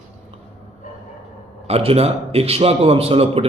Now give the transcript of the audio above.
అర్జున, ఇక్ష్వాకు వంశంలో పుట్టిన.